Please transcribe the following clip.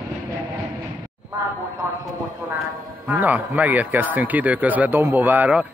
Na, megérkeztünk időközben Dombóvárra.